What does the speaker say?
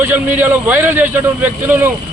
Social మీడియాలో viral చేసినటువంటి వ్యక్తులను.